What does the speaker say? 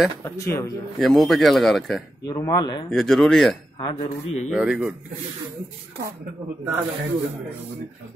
अच्छी है भैया। ये मुंह पे क्या लगा रखा है? ये रुमाल है। ये जरूरी है? हाँ जरूरी है ये। Very good.